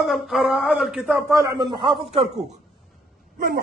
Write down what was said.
هذا القرار، هذا الكتاب طالع من محافظ كركوك، من.